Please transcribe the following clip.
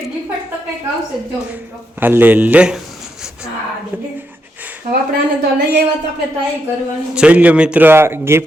Gift તો કંઈક આવશે જ જો મિત્રો. હાલે લે. હા, લે. હવે આપણે આને તો લઈ આવ્યા તો આપણે ટ્રાય કરવાની. જોઈ લ્યો મિત્રો, આ ગિફ્ટ.